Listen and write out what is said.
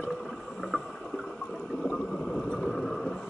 (no speech)